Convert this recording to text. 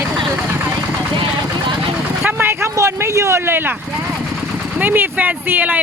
ทำไมข้างบนไม่ยืนเลยล่ะ ไม่มีแฟนซีอะไร